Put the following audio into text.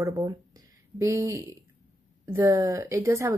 Affordable. B, it does have a